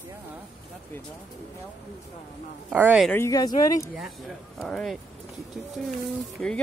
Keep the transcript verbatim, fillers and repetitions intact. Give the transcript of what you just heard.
All right, are you guys ready? Yeah. All right. Do, do, do. Here you go.